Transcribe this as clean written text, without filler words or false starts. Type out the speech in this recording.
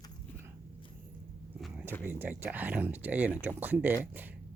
저거 이제 저는 저에는 좀 큰데.